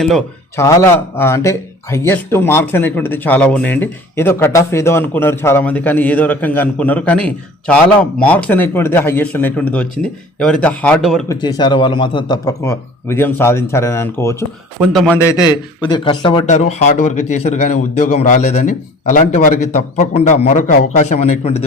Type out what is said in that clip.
లో చాలా అంటే హయ్యెస్ట్ మార్క్స్ అనేటువంటిది చాలా ఉన్నాయండి. ఏదో కట్ ఆఫ్ ఏదో అనుకున్నారు చాలామంది, కానీ ఏదో రకంగా అనుకున్నారు, కానీ చాలా మార్క్స్ అనేటువంటిది హయ్యెస్ట్ అనేటువంటిది వచ్చింది. ఎవరైతే హార్డ్ వర్క్ చేశారో వాళ్ళు మాత్రం తప్పకుండా విజయం సాధించారని అనుకోవచ్చు. కొంతమంది అయితే కొద్దిగా కష్టపడ్డారు, హార్డ్ వర్క్ చేశారు, కానీ ఉద్యోగం రాలేదని. అలాంటి వారికి తప్పకుండా మరొక అవకాశం అనేటువంటిది.